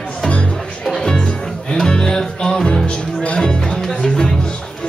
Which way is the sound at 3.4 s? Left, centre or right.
Centre.